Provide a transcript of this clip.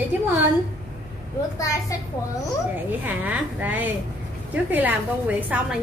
Vậy chứ mình rửa tay sát khuẩn. Vậy hả? Đây, trước khi làm công việc xong là.